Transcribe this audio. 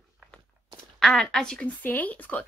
And as you can see, it's got